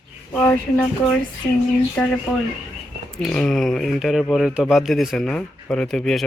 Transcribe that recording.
পড়াশোনা করছি, ইন্টারে পড়ি। ইন্টারের পরে তো বাদ দিয়ে দিয়েছেন না? পরে তো বিয়ে।